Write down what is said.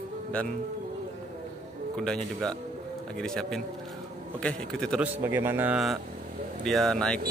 Dan kudanya juga lagi disiapin. Oke, ikuti terus bagaimana dia naik.